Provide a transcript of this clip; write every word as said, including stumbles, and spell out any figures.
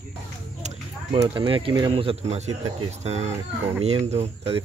Bueno, también aquí miramos a Tomasita que está comiendo, está